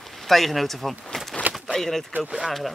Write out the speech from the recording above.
Tijgenoten van Tijgenotenkoper aangedaan.